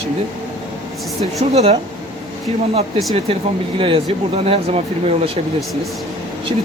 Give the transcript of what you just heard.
Şimdi sistem şurada da firmanın adresi ve telefon bilgileri yazıyor. Buradan her zaman firmaya ulaşabilirsiniz. Şimdi.